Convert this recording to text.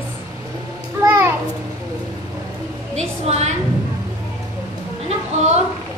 What? This one. Anak, oh.